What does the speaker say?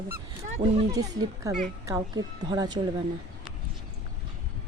ও নিজে স্লিপ খাবে, কাউকে ধরা চলবে না।